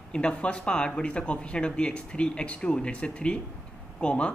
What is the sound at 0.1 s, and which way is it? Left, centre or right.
Speech, centre.